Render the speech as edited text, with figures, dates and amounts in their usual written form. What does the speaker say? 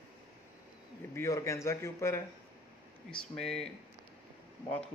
ये भी ऑर्गेन्जा के ऊपर है, इसमें बहुत।